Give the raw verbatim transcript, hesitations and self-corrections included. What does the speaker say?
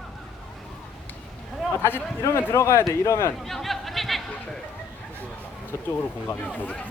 아, 다시 이러면 들어가야 돼. 이러면 저쪽으로 공간이 저기.